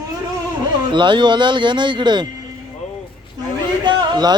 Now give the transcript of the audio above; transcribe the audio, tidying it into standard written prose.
Live आल्याला घे ना इकडे. लाईव्ह.